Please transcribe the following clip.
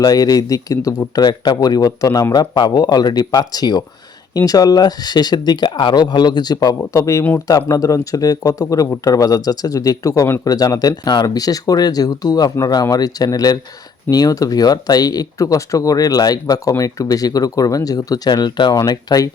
জুলাইয়ের এই দিক কিন্তু ভুট্টার একটা পরিবর্তন আমরা পাবো, অলরেডি পাচ্ছিও। ইনশাআল্লাহ শেষের দিকে আরও ভালো কিছু পাবো। তবে এই মুহূর্তে আপনাদের অঞ্চলে কত করে ভুট্টার বাজার যাচ্ছে যদি একটু কমেন্ট করে জানাতেন। আর বিশেষ করে যেহেতু আপনারা আমার এই চ্যানেলের নিয়মিত ভিউয়ার, তাই একটু কষ্ট করে লাইক বা কমেন্ট একটু বেশি করে করবেন, যেহেতু চ্যানেলটা অনেকটাই